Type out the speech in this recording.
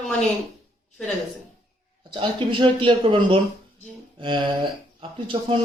মানে সরে গেছে। আচ্ছা, আরেকটি বিষয় ক্লিয়ার করবেন বোন। জি। আপনি যখন